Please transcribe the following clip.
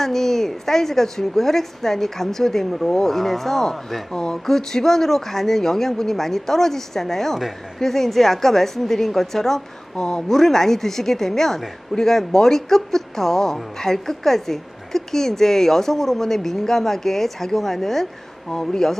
이 사이즈가 줄고 혈액순환이 감소됨으로 인해서 네. 그 주변으로 가는 영양분이 많이 떨어지시잖아요. 네, 네. 그래서 이제 아까 말씀드린 것처럼 물을 많이 드시게 되면 우리가 머리 끝부터 발끝까지 특히 이제 여성 호르몬에 민감하게 작용하는 우리 여성